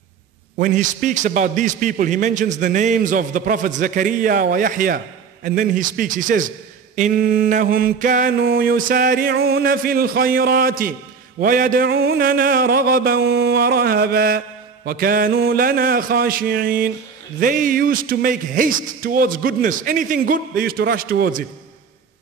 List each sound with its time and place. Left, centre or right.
0.6 s mantra: right